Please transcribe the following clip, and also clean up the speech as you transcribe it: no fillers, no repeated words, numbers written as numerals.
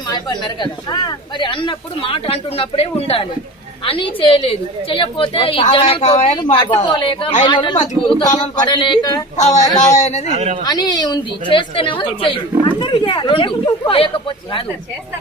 అన్నారు కదా, మరి అన్నప్పుడు మాట అంటున్నప్పుడే ఉండాలి అని చేయలేదు. చేయకపోతే ఈ జనం తట్టుకోలేక మాటలు పడలేక అని ఉంది. చేస్తేనేమో చేయదు, రెండు లేకపోతే కాదు.